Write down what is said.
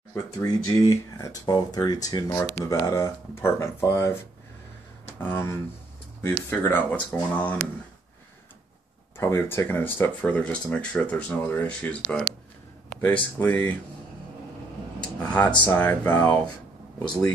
With 3G at 1232 North Nevada, apartment 5. We've figured out what's going on and probably have taken it a step further just to make sure that there's no other issues, but basically the hot side valve was leaking.